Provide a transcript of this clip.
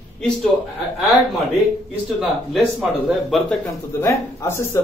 ಇಷ್ಟು ಆಡ್ ಮಾಡಿ ಇಷ್ಟನ್ನ ಲೆಸ್ ಮಾಡಿದ್ರೆ ಬರ್ತಕ್ಕಂಥದ್ದನ್ನೇ.